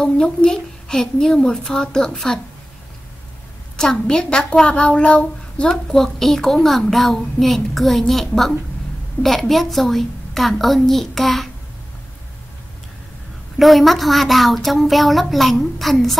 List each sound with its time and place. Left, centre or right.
0.0 s a woman's voice: centre
3.7 s a woman's voice: centre
5.9 s a woman's voice: centre
13.6 s a woman's voice: centre